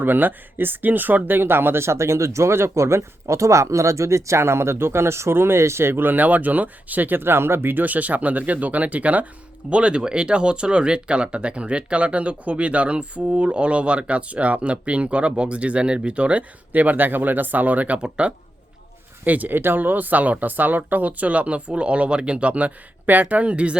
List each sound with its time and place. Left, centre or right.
0.0 s speech: right